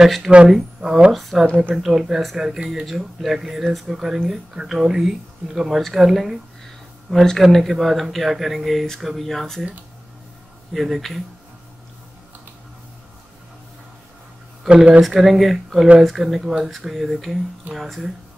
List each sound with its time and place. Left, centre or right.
0.0 s speech: centre
1.1 s speech: centre
10.7 s speech: centre
14.7 s speech: centre
15.0 s speech: centre